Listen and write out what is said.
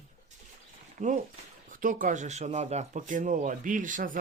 Ну, хто каже, що треба поки нова більша.